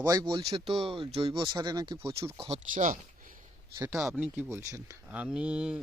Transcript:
সবাই বলছে তো জৈব সারে নাকি প্রচুর খরচা, সেটা আপনি কি বলছেন? আমি